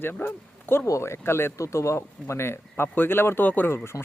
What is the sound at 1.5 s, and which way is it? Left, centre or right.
Speech, left.